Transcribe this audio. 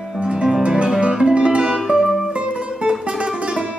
(no speech)